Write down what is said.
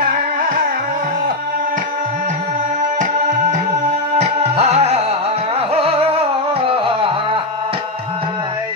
(no speech)